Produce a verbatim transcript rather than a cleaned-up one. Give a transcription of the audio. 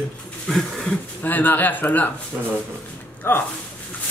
אה, מהריח של הדם. אה.